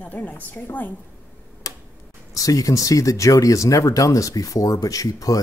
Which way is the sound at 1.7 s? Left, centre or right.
Left.